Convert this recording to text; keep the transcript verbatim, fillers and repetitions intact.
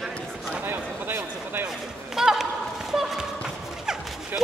Padający, padający, padający.